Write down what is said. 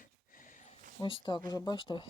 Ось так вже, бачите.